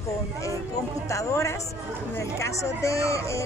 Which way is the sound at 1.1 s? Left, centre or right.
Left.